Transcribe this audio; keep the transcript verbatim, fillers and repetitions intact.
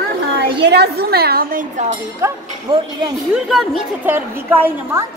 Ահա, երազում է ամեն ծաղիկը, որ իրեն հյուր գա մի թթեր Վիկայի նման։